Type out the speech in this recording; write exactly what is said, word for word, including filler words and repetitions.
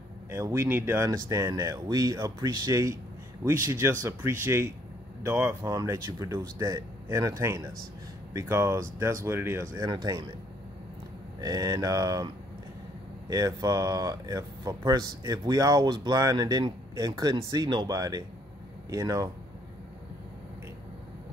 And we need to understand that. We appreciate, we should just appreciate the art form that you produce that entertain us, because that's what it is, entertainment. And um, if uh, if a person, if we all was blind and didn't and couldn't see nobody, you know,